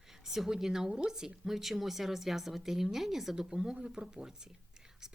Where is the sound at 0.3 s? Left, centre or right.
Centre.